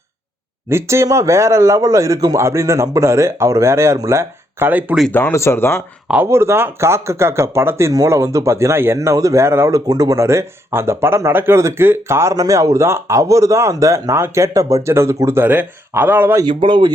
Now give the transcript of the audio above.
நிச்சயமாக வேற லெவலில் இருக்கும் அப்படின்னு நம்பினார். அவர் வேற யாரும் இல்லை, கலைப்புலி தானு சார் தான். அவர் தான் காக்க காக்க படத்தின் மூலம் வந்து பார்த்தீங்கன்னா என்னை வந்து வேறு லெவலுக்கு கொண்டு போனார். அந்த படம் நடக்கிறதுக்கு காரணமே அவர் தான். அவர் தான் அந்த நான் கேட்ட பட்ஜெட்டை வந்து கொடுத்தாரு. அதனால தான் இவ்வளவு.